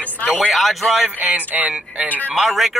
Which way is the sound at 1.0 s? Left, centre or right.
Right.